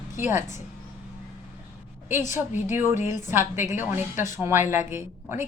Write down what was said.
কী আছে? এইসব video reels ছাড়তে গেলে অনেকটা সময় লাগে, অনেক।